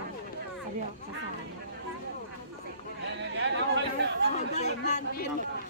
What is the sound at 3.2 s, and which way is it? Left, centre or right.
Chatter, right.